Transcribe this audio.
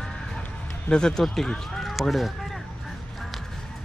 এটা হচ্ছে তোর টিকিট, পকেটে রাখ।